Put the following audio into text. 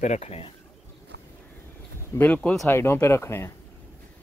पे रखने हैं, बिल्कुल साइडों पे रखने हैं।